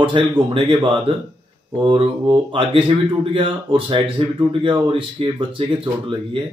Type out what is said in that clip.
Motorcycle घूमने के बाद और वो आगे से भी टूट गया और साइड से भी टूट गया और इसके बच्चे के चोट लगी है।